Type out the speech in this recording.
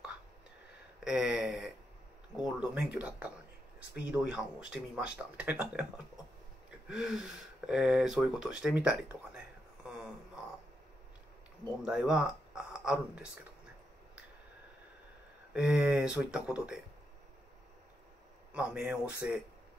か、ゴールド免許だったのにスピード違反をしてみましたみたいなね、そういうことをしてみたりとかね、まあ問題はあるんですけどもね、そういったことで、まあ冥王星。